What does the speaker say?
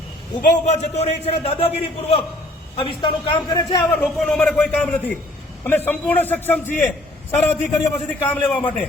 ઊભા ઊભા જતો રહે છે અને દાદાગીરી પૂર્વક આ વિસ્તારનું કામ કરે છે. આવા લોકોનું અમારે કોઈ કામ નથી. અમે સંપૂર્ણ સક્ષમ છીએ સારા અધિકારીઓ પાસેથી કામ લેવા માટે.